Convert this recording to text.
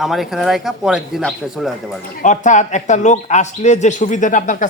আমার এখানে রাখা পরের দিন আপনি চলে যেতে পারবেন। অর্থাৎ একটা লোক আসলে যে সুবিধাটা আপনার কাছ